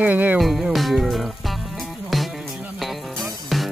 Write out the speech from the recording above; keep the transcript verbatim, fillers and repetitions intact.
Nie, nie, neudieraj ho.